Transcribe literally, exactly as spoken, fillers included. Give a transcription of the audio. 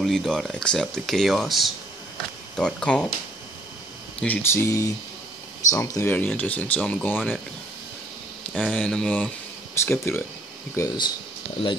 w dot accept the chaos dot com. You should see something very interesting, so I'm gonna go on it and I'm gonna skip through it because, like